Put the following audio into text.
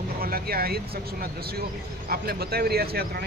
કરવા લાગ્યા. આ એ જ શખ્સોના દ્રશ્યો આપને બતાવી રહ્યા છે. આ ત્રણેય.